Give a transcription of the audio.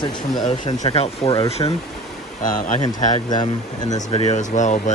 From the ocean, check out 4ocean. I can tag them in this video as well, but